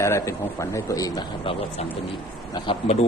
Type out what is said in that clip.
อะไรเป็นของขวัญให้ตัวเองนะครับ เราก็สั่งตัวนี้นะครับ มาดู